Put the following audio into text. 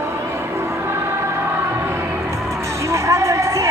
Dibujando el cielo.